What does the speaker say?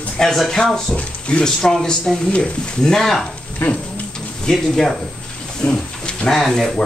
As a council, you're the strongest thing here. Now, get together. Mind network.